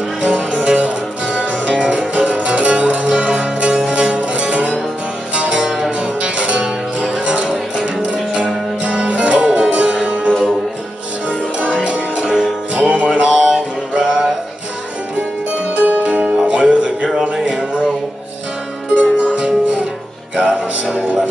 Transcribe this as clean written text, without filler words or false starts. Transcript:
Cold wind blows, full moon on the rise. I'm with a girl named Rose, got my soul.